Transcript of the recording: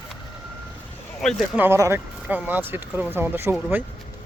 ওই দেখুন আবার আরেকটা মাছ হিট করে বলছে আমাদের সবুর ভাই।